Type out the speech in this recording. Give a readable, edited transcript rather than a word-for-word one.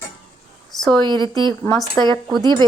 So ಈ ರೀತಿ ಮಸ್ತಾಗಿ ಕುದಿಬೇಕು.